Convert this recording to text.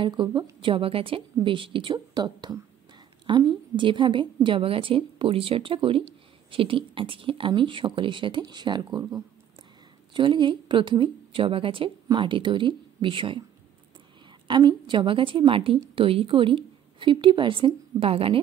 করব জবা গাছের বেশ কিছু তথ্য। আমি যেভাবে জবা গাছের পরিচর্যা করি সেটি আজকে আমি সকলের সাথে শেয়ার করব। চলে যাই প্রথমেই জবা গাছের মাটি তৈরির বিষয়। আমি জবা গাছের মাটি তৈরি করি 50% বাগানের।